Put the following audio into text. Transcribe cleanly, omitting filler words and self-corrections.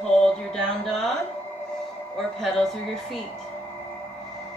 Hold your down dog or pedal through your feet.